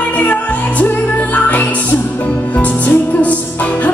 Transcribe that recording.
The electric lights to take us.